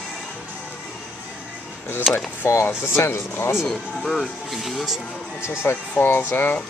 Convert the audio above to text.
It just like falls. This sand is awesome. Ooh, bird. You can do this one. It just like falls out.